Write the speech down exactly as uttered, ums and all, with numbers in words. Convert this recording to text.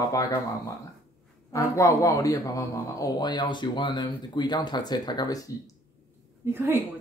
爸佮妈妈。啊，我有我有你的爸爸妈妈，哦，我夭寿，我按呢规工读册读甲欲死。你可能有。